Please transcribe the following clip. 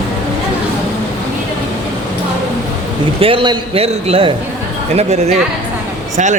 இதுக்கு பேர்லாம் பேர் இருக்குல்ல, என்ன பேர் இது? சாலட்.